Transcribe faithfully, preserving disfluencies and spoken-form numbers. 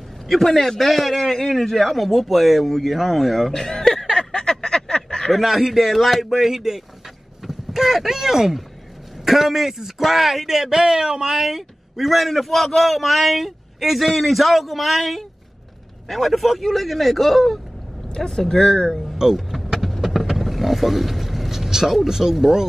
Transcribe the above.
You putting that bad ass energy. I'm gonna whoop her ass when we get home, y'all. But now hit that like button, hit that. God damn. Comment, subscribe, hit that bell, man. We running the fuck up, man. It's ain't Joker, man. Man, what the fuck you looking at, cuz? That's a girl. Oh. Motherfucker. Shoulder so broad.